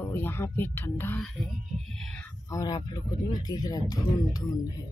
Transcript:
यहाँ पे ठंडा है और आप लोग को नहीं दिख रहा, धुंध धुंध है।